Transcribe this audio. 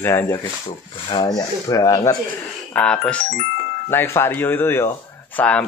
Belanja guys tuh banyak banget. Aku naik Vario itu yo sampai.